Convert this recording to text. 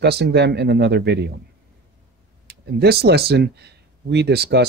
Discussing them in another video. In this lesson, we discuss